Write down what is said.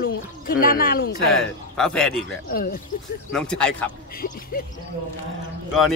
ลุงขึ้นด้านหน้าลุง ใช่ฝาแฝดอีกแหละ เออ น้องชายขับ ก็